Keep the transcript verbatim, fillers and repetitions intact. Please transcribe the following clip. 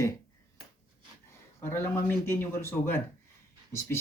Para lang ma-maintain yung kalusugan. Especially